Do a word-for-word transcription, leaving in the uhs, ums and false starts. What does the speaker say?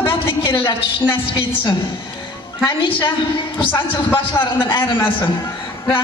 Baxtli kelinlar tushish nasib etsin. Hamisha xursandchilik boshlaringdan arimasin.